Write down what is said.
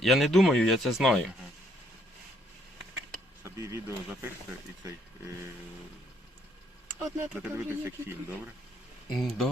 Я не думаю, я це знаю. Ага. Собі відео запишете і цей. Будете Одне таке вже є. дивитися як фільм, добре? Да.